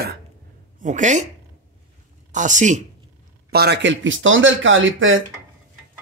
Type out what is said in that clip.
¿Ok? Así, para que el pistón del caliper.